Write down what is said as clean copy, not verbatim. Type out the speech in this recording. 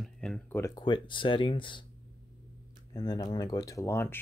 And go to quit settings, and then I'm going to go to launch.